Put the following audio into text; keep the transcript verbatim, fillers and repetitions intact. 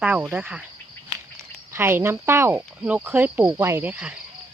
ต้าเด้อค่ะ ไผ่น้ำเต้านกเคยปลูกไว้เด้อค่ะ